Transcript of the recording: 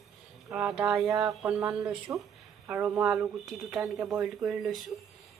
আৰু আদা এয়া অকণমান লৈছোঁ আৰু মই আলু গুটি দুটা এনেকৈ বইল কৰি লৈছোঁ।